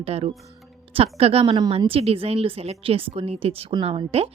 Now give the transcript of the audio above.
ఉంటారు. చక్కగా మనం మంచి డిజైన్లు సెలెక్ట్ చేసుకొని తెచ్చుకున్నామంటే.